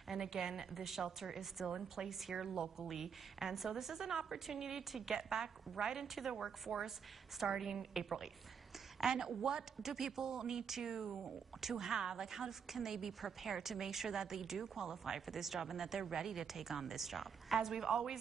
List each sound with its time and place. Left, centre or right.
0.1 s a woman's voice: centre
1.7 s a woman's voice: right
2.0 s a woman's voice: centre; by 9.7 s right
9.8 s a woman's voice: centre